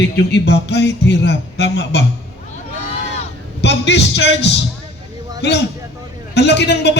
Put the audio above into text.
Yung iba kahit hirap. Tama ba? Pag discharge, wala, ang laki ng babae.